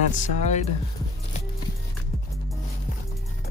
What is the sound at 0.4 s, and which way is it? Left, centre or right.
Speech, centre.